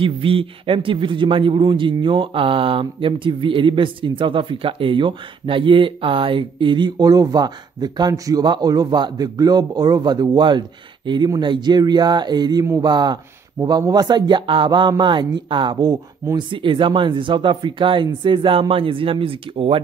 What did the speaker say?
MTV tugimanyi bulungi nnyo. MTV eri best in South Africa eyo, naye eri all over the country oba all over the globe, all over the world. Eri mu Nigeria, eri mu basajja ab'amaanyi abo mu nsi ez'amaanyi ze South Africa, ensi ez'amaanyi ezirina music owa.